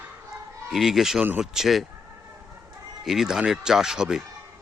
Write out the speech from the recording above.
Irrigation হচ্ছে, ইরি ধানের চাষ হবে।